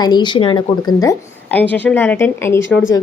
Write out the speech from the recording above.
അനീഷിനാണ് കൊടുക്കുന്നത്. അതിനുശേഷം ലാലേട്ടൻ അനീഷിനോട് ചോദിക്കും.